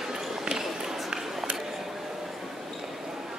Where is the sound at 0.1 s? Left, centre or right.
Right.